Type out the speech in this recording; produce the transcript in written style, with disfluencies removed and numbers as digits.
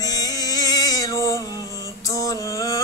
لمتنني.